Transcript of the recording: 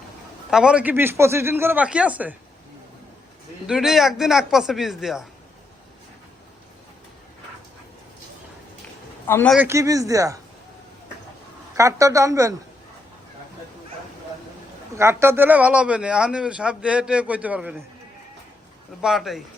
তারপরে কি 20-25 দিন করে বাকি আছে? দুইটাই একদিন এক পাশে বীজ দেয়া। আপনাকে কি বীজ দেয়া? কাঠটা টানবেন, কাঠটা দিলে ভালো হবে না, এখন সব দেহে টেহে কইতে পারবে না বাটাই।